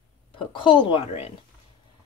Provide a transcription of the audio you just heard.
Put cold water in.